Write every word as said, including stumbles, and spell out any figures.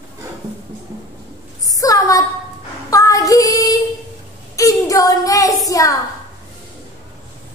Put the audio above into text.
Selamat pagi, Indonesia.